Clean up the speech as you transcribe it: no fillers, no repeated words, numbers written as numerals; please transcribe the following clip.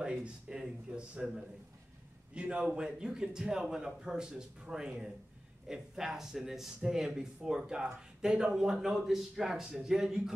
Place in Gethsemane. You know, when you can tell when a person's praying and fasting and staying before God, they don't want no distractions. Yeah, you